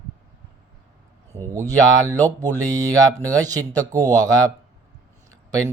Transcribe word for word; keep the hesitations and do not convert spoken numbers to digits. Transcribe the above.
หูยานลพบุรีครับ เนื้อชินตะกั่วครับ เป็น